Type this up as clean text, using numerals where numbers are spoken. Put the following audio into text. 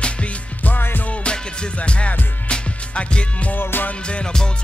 Buying old records is a habit. I get more run than a Volkswagen.